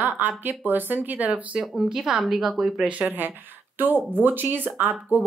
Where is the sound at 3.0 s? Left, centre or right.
Right.